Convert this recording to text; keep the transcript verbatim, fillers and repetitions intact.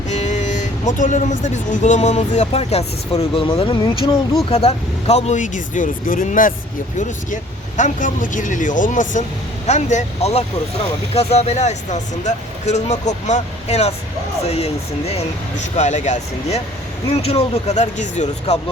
E, motorlarımızda biz uygulamamızı yaparken sis farı uygulamalarını mümkün olduğu kadar kabloyu gizliyoruz. Görünmez yapıyoruz ki hem kablo kirliliği olmasın hem de Allah korusun ama bir kaza bela esnasında kırılma kopma en az sayıya insin diye, en düşük hale gelsin diye mümkün olduğu kadar gizliyoruz. Kablo.